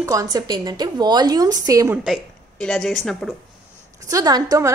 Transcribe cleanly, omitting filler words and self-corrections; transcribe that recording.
Concept ఏంటంటే volumes same ఉంటాయి ఇలా చేసినప్పుడు. సో దాంతో మనం.